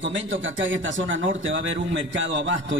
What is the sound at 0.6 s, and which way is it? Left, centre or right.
A man's voice, right.